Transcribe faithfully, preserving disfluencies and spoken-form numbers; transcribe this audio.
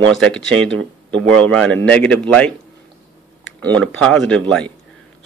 Ones that could change the, the world around in a negative light or in a positive light.